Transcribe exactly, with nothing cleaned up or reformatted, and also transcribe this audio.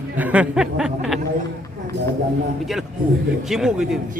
ไม่ใช่ละมูขี้มูกคือขี้.